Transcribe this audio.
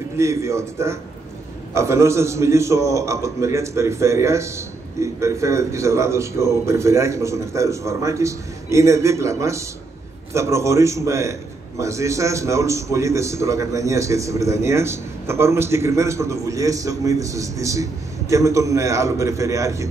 Διπλή ιδιότητα. Αφενός θα σας μιλήσω από τη μεριά της περιφέρειας. Η Περιφέρεια Δυτικής Ελλάδος και ο Περιφερειάρχης μας, ο Νεκτάριος Φαρμάκης, είναι δίπλα μας. Θα προχωρήσουμε μαζί σας, με όλους τους πολίτες της Αιτωλοακαρνανίας και της Ευρυτανίας. Θα πάρουμε συγκεκριμένες πρωτοβουλίες, τις έχουμε ήδη συζητήσει και με τον άλλο Περιφερειάρχη.